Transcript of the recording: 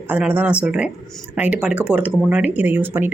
அதனால தான் நான் சொல்கிறேன், நைட்டு படுக்க போகிறதுக்கு முன்னாடி இதை யூஸ் பண்ணிவிட்டு.